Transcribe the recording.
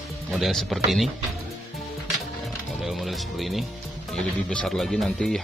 Model seperti ini, model-model seperti ini. Ini lebih besar lagi nanti.